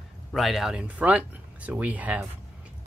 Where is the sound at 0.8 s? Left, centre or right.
Centre.